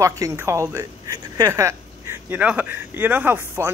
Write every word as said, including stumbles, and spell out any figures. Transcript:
Fucking called it. You know, you know how fun.